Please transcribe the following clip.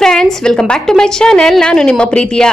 Friends, welcome back to my channel. ನಾನು ನಿಮ್ಮ ಪ್ರೀತಿಯ